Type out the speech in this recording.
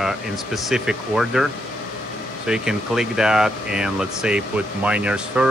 in specific order. So you can click that and let's say put miners first.